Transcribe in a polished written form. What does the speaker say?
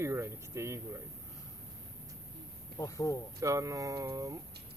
ぐらいに来ていいぐらい。あ、そう。